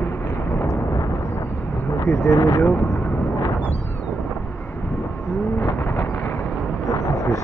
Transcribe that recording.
Ook is Dennis ook.